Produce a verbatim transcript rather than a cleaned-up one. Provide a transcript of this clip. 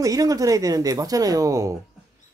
이런 걸 들어야 되는데, 맞잖아요.